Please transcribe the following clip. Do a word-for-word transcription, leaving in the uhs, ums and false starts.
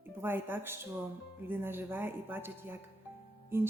І буває так, що людина живе і бачить, як інші.